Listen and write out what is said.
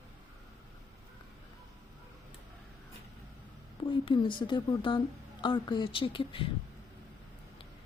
Bu ipimizi de buradan arkaya çekip.